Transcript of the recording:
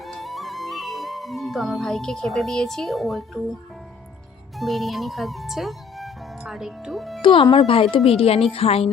তো আমার ভাইকে খেতে দিয়েছি, ও একটু বিরিয়ানি খাচ্ছে আর একটু। তো আমার ভাই তো বিরিয়ানি খায়।